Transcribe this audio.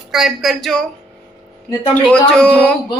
Subscribe કરજો. ને તમને જોજો. કામ જોવું.